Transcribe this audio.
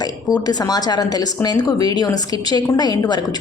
పూర్తి సమాచారం తెలుసుకునేందుకు వీడియోను స్కిప్ చేయకుండా ఎండ్ వరకు.